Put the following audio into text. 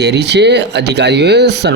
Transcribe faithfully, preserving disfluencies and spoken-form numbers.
ઘેરી છે. અધિકારીઓએ.